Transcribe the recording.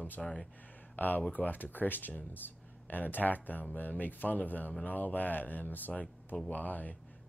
I'm sorry, would go after Christians and attack them and make fun of them and all that. And it's like, but why?